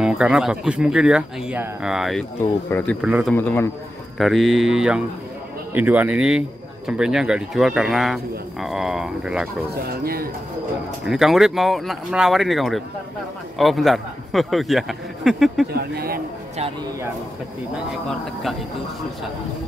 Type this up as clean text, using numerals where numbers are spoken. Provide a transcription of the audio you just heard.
Oh, karena bagus mungkin ya. Iya. Nah, itu berarti benar teman-teman. Dari yang indukan ini cempenya nggak dijual karena udah laku. Soalnya ini Kang Urip mau menawarin nih Kang Urip. Oh, bentar. Oh ya. Soalnya kan cari yang betina ekor tegak itu susah.